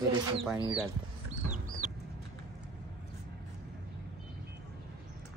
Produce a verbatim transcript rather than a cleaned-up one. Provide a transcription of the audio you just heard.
फिर इसमें पानी डालते हैं।